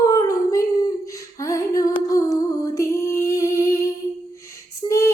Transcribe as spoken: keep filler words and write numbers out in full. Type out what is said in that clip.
അനുഭൂതി.